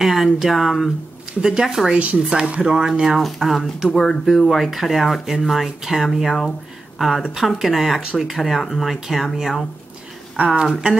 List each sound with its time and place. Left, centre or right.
0.0 s speech: centre
1.4 s speech: centre
1.9 s speech: right; by 3.9 s centre
3.9 s speech: centre
4.5 s speech: centre
10.3 s speech: right
10.6 s speech: centre